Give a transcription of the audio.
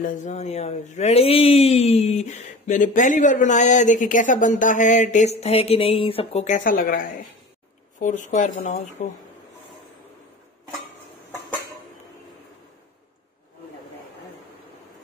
Lasagna is ready. मैंने पहली बार बनाया है, देखिए कैसा बनता है, टेस्ट है कि नहीं, सबको कैसा लग रहा है। 4 स्क्वायर बनाओ इसको।